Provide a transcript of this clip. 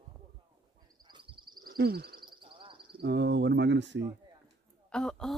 Oh, what am I gonna see? Oh.